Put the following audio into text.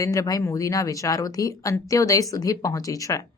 નરેન્દ્રભાઈ મોદીના વિચારોથી અંત્યોદય સુધી પહોંચી છે.